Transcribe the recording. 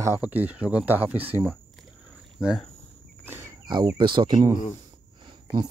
Tarrafa aqui, jogando tarrafa em cima, né? Aí o pessoal aqui não.